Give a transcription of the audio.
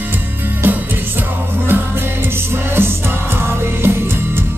Ty zrovna nejsme stálí.